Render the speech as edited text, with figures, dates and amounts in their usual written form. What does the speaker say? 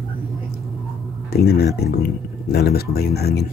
Tingnan natin kung lalabas pa ba yung hangin.